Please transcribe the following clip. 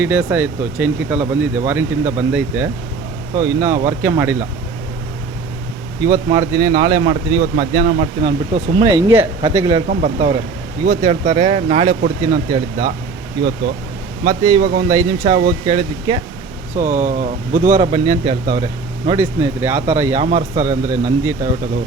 3 days ಆಯಿತು, chain ಕಿಟ್ಟೆಲ್ಲ ಬಂದಿದೆ, ವಾರಂಟಿಯಿಂದ ಬಂದೈತೆ. ಸೊ ಇನ್ನೂ ವರ್ಕೇ ಮಾಡಿಲ್ಲ. ಇವತ್ತು ಮಾಡ್ತೀನಿ, ನಾಳೆ ಮಾಡ್ತೀನಿ, ಇವತ್ತು ಮಧ್ಯಾಹ್ನ ಮಾಡ್ತೀನಿ ಅಂದ್ಬಿಟ್ಟು ಸುಮ್ಮನೆ ಹಿಂಗೆ ಕತೆಗಳು ಹೇಳ್ಕೊಂಡು ಬರ್ತಾವ್ರೆ. ಇವತ್ತು ಹೇಳ್ತಾರೆ, ನಾಳೆ ಕೊಡ್ತೀನಿ ಅಂತ ಹೇಳಿದ್ದ ಇವತ್ತು. ಮತ್ತು ಇವಾಗ ಒಂದು 5 ನಿಮಿಷ ಹೋಗಿ ಕೇಳಿದ್ದಕ್ಕೆ ಸೊ ಬುಧವಾರ ಬನ್ನಿ ಅಂತ ಹೇಳ್ತಾವ್ರೆ. ನೋಡಿ ಸ್ನೇಹಿತರೆ, ಆ ಥರ ಯಾಮಾರಿಸ್ತಾರೆ ಅಂದರೆ ನಂದಿ ಟೊಯೋಟದವರು.